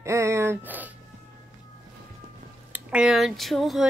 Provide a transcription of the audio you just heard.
And 200.